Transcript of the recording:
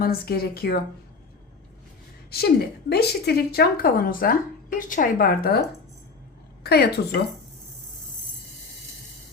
Gerekiyor. Şimdi 5 litrelik cam kavanoza 1 çay bardağı kaya tuzu,